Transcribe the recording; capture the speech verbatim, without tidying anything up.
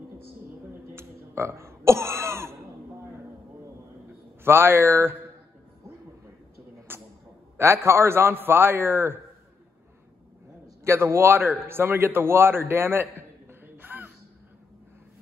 Uh, oh. Fire. That car's on fire. Get the water. Somebody get the water, damn it.